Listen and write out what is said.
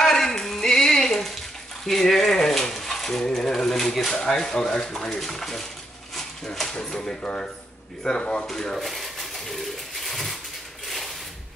In here. Yeah, let me get the ice. Oh, the ice is right here. Yeah. Okay, so make ours. Yeah. Set up all three up. Yeah.